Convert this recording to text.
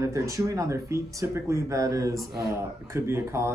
If they're chewing on their feet, typically that is could be a cause.